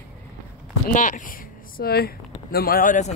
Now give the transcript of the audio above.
A Mac, so. No, my eye doesn't.